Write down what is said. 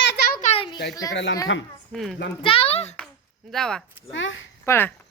जाऊ का आम्ही? तिकडे लांब थांब. लांब. जाऊ. जावा, पळा.